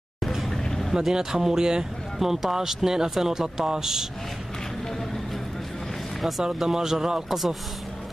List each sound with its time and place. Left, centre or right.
0.5 s vehicle: centre
0.9 s speech: right
2.1 s speech: centre
6.6 s speech: centre
7.2 s speech: centre